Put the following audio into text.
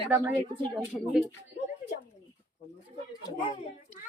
আমরা যাইতেছি জল।